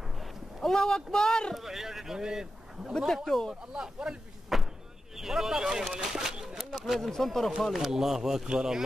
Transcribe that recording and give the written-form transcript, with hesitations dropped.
الله أكبر. بالدكتور. الله لازم سنطره خالص. الله أكبر.